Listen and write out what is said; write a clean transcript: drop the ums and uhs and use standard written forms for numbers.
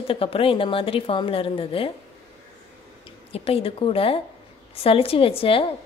அதுக்கப்புறம் இந்த மாதிரி ஃபார்மில் இருந்தது. இப்போ இது கூட சலிச்சு வச்ச